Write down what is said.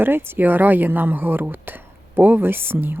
І орає нам город по весні.